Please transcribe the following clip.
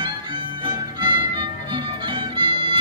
(no speech)